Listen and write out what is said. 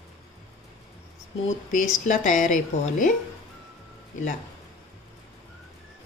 Smooth పేస్ట్లా తయారైపోవాలి ఇలా.